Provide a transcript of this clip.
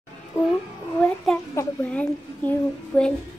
What that when you went.